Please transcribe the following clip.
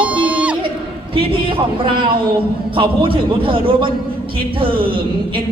มื่อกี้ พี่ๆของเราเขาพูดถึงพวกเธอด้วยว่าคิดถึงเอ็น